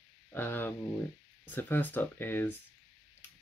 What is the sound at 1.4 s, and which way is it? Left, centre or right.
Speech, centre.